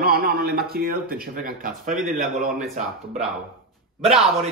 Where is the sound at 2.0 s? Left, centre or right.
Centre.